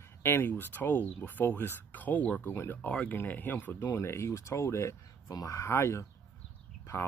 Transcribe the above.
And he was told before his co-worker went to arguing at him for doing that, he was told that from a higher power.